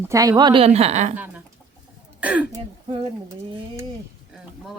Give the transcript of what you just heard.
ใช่บ่เดือน 5 เงินพื้นนี่ เออบ่